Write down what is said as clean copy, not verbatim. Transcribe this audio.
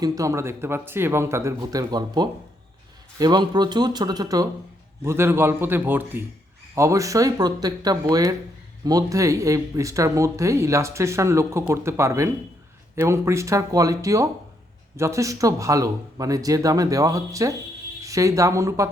কিন্তু আমরা দেখতে পাচ্ছি এবং তাদের ভূতের গল্প এবং প্রচুর ছোট ছোট ভূতের গল্পতে ভর্তি। অবশ্যই প্রত্যেকটা বইয়ের মধ্যেই, এই পৃষ্ঠার মধ্যেই ইলাস্ট্রেশন লক্ষ্য করতে পারবেন এবং পৃষ্ঠার কোয়ালিটিও যথেষ্ট ভালো, মানে যে দামে দেওয়া হচ্ছে সেই দাম অনুপাতে।